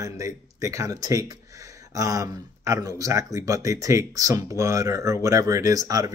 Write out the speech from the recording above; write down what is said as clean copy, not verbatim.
They kind of take, I don't know exactly, but they take some blood or whatever it is out of